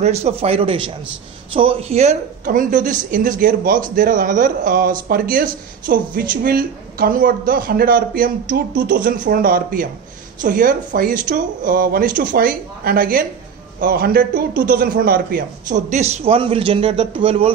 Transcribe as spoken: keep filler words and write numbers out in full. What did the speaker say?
Rotates the five rotations. So here coming to this, in this gearbox there are another uh, spur gears, so which will convert the hundred R P M to two thousand four hundred R P M. So here five is to uh, one is to five, and again uh, hundred to two thousand four hundred R P M. So this one will generate the twelve volts.